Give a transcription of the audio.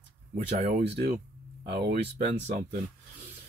Which I always do. I always spend something.